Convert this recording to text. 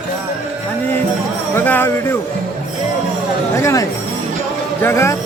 आणि बघा हा व्हिडिओ आहे का नाही जगात.